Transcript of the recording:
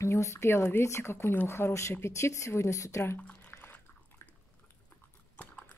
Не успела. Видите, как у него хороший аппетит сегодня с утра.